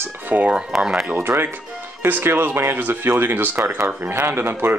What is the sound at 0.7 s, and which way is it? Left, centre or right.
Speech, centre.